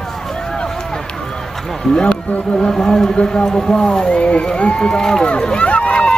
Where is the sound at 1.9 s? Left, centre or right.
Left.